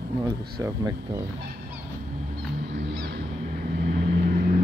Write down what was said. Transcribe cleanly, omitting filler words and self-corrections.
Mall of South Mektory.